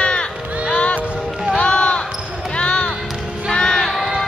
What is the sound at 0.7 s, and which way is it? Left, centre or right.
Music, left.